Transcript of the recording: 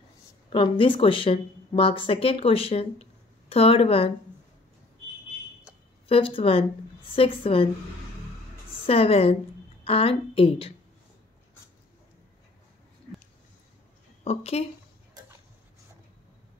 From this question, mark second question, third one, fifth one, sixth one, 7 and 8. Okay.